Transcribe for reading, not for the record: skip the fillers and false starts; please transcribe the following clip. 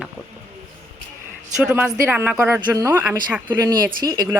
করব। ছোটো মাছ দিয়ে রান্না করার জন্য আমি শাক তুলে নিয়েছি, এগুলো।